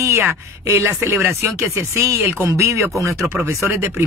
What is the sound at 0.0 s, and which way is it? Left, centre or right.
Speech, right.